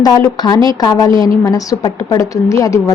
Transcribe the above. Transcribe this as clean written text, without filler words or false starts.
కానే కావాలి అని మనస్సు పట్టుపడుతుంది. అది.